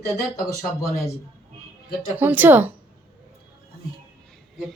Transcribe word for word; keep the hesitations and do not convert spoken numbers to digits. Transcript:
দে, তোকে সব বনায় যাবে। গেটটা শুনছো? আমি।